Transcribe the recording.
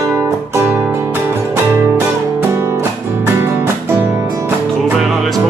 Trouver un.